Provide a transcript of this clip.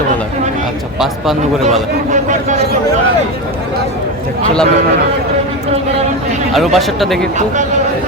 বলে। আচ্ছা, 55 করে বলে। দেখছিলাম এখন। আর ও পাশেরটা দেখি একটু।